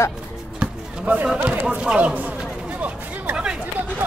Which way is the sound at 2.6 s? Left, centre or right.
Right.